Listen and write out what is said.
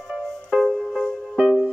(no speech)